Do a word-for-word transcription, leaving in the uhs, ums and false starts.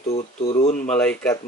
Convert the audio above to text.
Turun malaikat.